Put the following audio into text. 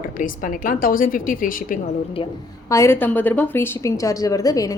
Order place பண்ணிக்கலாம். 1050 free shipping all over India. 1050 ரூபாய் free shipping charge வருது. வேணும்.